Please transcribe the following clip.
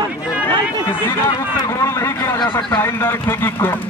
कि सीधा रूप से गोल नहीं किया जा सकता indirect free kick को।